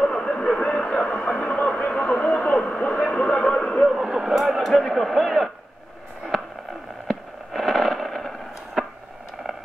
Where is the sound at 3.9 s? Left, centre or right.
Centre.